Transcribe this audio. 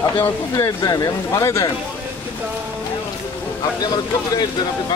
আপনি আমার কপিরাইট দেন এবং বানাই দেন। আপনি আমার কপিরাইট দেন, আপনি।